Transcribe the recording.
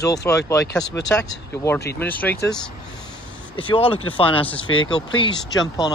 Authorised by Customer Protect, your warranty administrators. If you are looking to finance this vehicle, please jump on